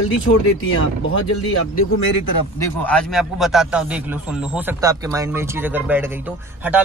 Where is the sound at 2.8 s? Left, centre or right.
Centre.